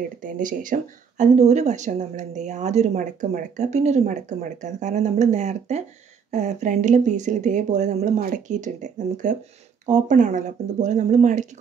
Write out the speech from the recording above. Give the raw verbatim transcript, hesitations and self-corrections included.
എടുത്തതിന് ശേഷം അതിന്റെ ഒരു വശം നമ്മൾ എന്ത് ചെയ്യുക, ആദ്യം ഒരു മടക്ക് മടക്കുക, പിന്നെ ഒരു മടക്ക് മടക്കുക. കാരണം നമ്മൾ നേരത്തെ ഫ്രണ്ടിലെ പീസിൽ ഇതേപോലെ നമ്മൾ മടക്കിയിട്ടുണ്ട്, നമുക്ക് ഓപ്പൺ ആണല്ലോ, അപ്പം ഇതുപോലെ നമ്മൾ മടക്കി.